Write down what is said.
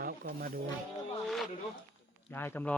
ก็มาดู ยายจำลอง